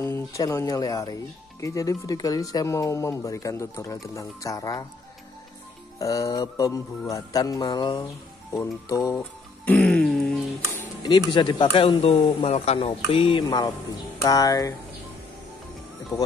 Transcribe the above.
Channelnya Leari. Oke, jadi video kali ini saya mau memberikan tutorial tentang cara pembuatan mal untuk ini bisa dipakai untuk mal kanopi, mal bingkai, ya, pokoknya.